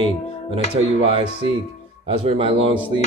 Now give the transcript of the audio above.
When I tell you why I seek, I was wearing my long sleeve.